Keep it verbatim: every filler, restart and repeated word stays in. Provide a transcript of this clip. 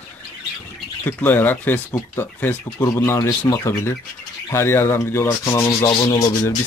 Tıklayarak Facebook'ta Facebook grubundan resim atabilir. Her yerden videolar kanalımıza abone olabilir. Bir